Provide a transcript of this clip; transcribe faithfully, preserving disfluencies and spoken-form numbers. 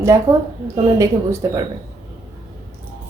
দেখো, তোমরা দেখে বুঝতে পারবে।